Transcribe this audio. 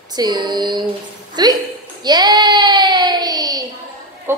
2, 3. Yay!